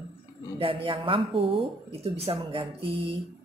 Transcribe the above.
Dan yang mampu itu bisa mengganti.